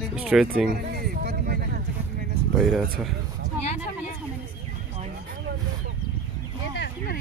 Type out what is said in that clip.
Stretching भइरहेछ।